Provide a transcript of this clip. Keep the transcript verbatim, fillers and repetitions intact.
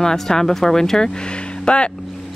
Last time before winter. But